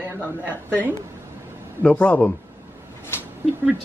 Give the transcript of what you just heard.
Stand on that thing. No problem.